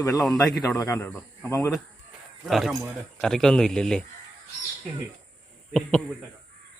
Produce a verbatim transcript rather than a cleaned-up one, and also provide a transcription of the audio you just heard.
വെള്ളം ഉണ്ടാക്കിയിട്ട് അവിടെ വെക്കാൻ കേട്ടോ. അപ്പോൾ നമുക്ക് ഇവിടെ വെക്കാൻ പോകുന്നല്ലേ. കറിക്കൊന്നും ഇല്ലല്ലേ? വിട്ടേക്കാം.